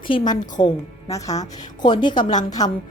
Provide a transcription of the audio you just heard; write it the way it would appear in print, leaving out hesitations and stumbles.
ที่มั่นคงนะคะ คนที่กำลังทำ